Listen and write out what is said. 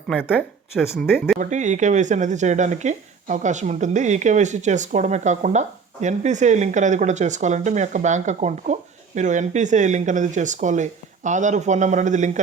అయితే చేసింది. కాబట్టి ఈకేవైసీ అనేది చేయడానికి అవకాశం ఉంటుంది. ఈకేవైసీ చేసుకోవడమే కాకుండా ఎన్పిసిఐ లింక్ అనేది కూడా చేసుకోవాలంటే మీ యొక్క బ్యాంక్ అకౌంట్కు మీరు ఎన్పిసిఐ లింక్ అనేది చేసుకోవాలి. ఆధార్, ఫోన్ నెంబర్ అనేది లింక్.